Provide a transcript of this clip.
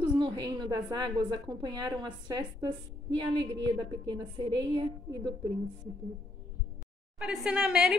No reino das águas acompanharam as festas e a alegria da pequena sereia e do príncipe. Parecendo a Mary.